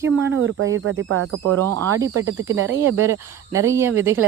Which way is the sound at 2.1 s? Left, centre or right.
Right.